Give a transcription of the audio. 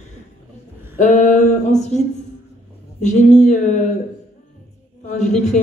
Ensuite, j'ai mis, enfin, je l'ai créé.